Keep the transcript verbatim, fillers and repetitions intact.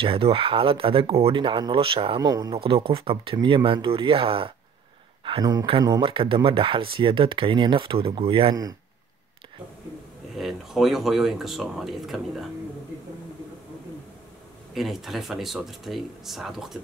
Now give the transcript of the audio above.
Wajahdo xaalad adag oo dhinaca nolosha ama uu noqdo qof qabtamiye maandooriyaha. Xanuunkan oo marka dambe dhaxal siiya dadka inay naftooda gooyaan. Hooyo hooyooyinka Soomaaliyeed ka mid ah inay taleefon iisoo dirtay saacad waqti.